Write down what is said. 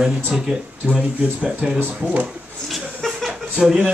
Any ticket to any good spectator sport. So the